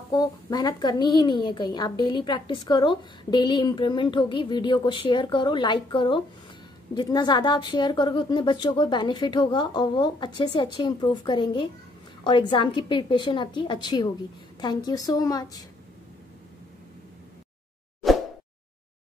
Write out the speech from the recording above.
आपको मेहनत करनी ही नहीं है कहीं। आप डेली प्रैक्टिस करो, डेली इम्प्रूवमेंट होगी। वीडियो को शेयर करो, लाइक करो। जितना ज़्यादा आप शेयर करोगे उतने बच्चों को बेनिफिट होगा और वो अच्छे से अच्छे इम्प्रूव करेंगे और एग्जाम की प्रिपरेशन आपकी अच्छी होगी। Thank you so much.